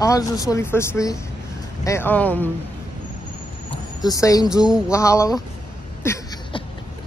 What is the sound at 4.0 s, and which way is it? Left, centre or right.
Speech, centre.